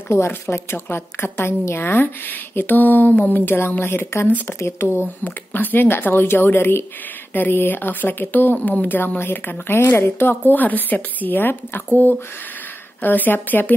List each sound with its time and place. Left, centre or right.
0.3 s a woman's voice: left
5.2 s a woman's voice: left
13.0 s a woman's voice: left